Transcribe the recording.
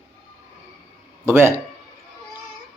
बब्या.